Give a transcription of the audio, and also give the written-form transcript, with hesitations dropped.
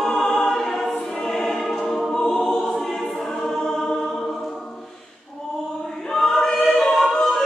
Ой,